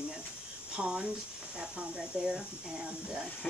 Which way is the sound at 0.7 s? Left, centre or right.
Centre.